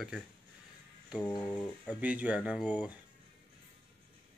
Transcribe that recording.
सके। तो अभी जो है ना वो।